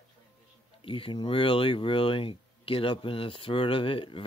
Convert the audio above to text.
You can really, really get up in the throat of it.